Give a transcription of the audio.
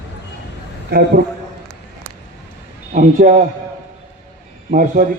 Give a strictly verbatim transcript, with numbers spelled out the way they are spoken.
त्याचप्रमाणे आमच्या मार्क्सवादी.